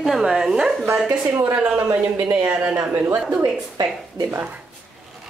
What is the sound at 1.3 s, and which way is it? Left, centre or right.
Speech, right.